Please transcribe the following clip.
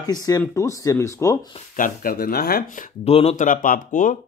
Same to same इसको curve कर देना है। दोनों तरफ आपको।